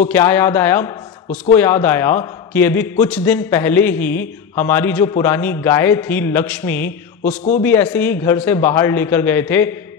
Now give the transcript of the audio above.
तो क्या याद आया? उसको याद आया कि अभी कुछ दिन पहले ही हमारी जो पुरानी गाय थी लक्ष्मी, उसको भी ऐसे ही घर से बाहर लेकर गए थे।